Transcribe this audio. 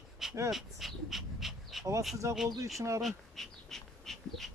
Evet. Hava sıcak olduğu için arı.